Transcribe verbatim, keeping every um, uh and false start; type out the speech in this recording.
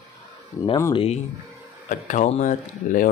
Namely, Acomat.